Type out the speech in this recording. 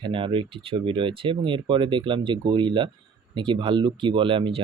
এখানে আরো একটি ছবি রয়েছে এবং এরপরে দেখলাম যে গরিলা নাকি ভাল্লুক কি বলে আমি।